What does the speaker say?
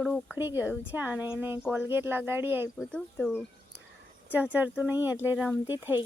થોડું ઉખડી ગયું છે અને એને કોલગેટ લગાડી આપ્યું હતું, તો ચચરતું નહીં એટલે રમતી થઈ.